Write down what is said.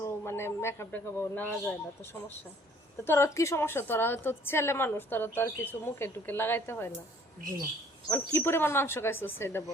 মানে makeup take up নেওয়া যায় না, তো সমস্যা। তো তোরা কি সমস্যা? তোরা হয়তো ছেলে মানুষ, তোরা তো আর কিছু মুখে টুকে লাগাইতে হয় না। কি পরিমাণ মাংস খাইছিস সেটা বল।